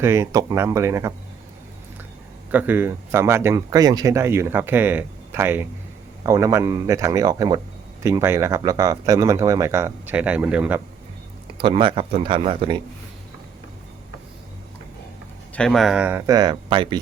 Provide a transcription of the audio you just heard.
เคยตกน้ำไปเลยนะครับ ก็คือสามารถยังใช้ได้อยู่นะครับ แค่ถ่าย เอาน้ำมันในถังนี้ออกให้หมดทิ้งไปแล้วครับ แล้วก็เติมน้ำมันเข้าไปใหม่ก็ใช้ได้เหมือนเดิมครับ ทนมากครับทนทานมากตัวนี้ ใช้มาตั้งแต่ปลายปี